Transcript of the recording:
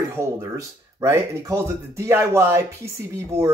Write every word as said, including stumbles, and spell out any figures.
Holders, right? And he calls it the D I Y P C B board.